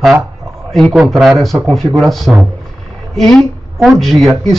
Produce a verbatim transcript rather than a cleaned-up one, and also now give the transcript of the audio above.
a encontrar essa configuração. E o dia